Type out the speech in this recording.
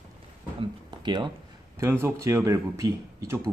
한번 볼게요. 변속 제어 밸브 B 이쪽 부분.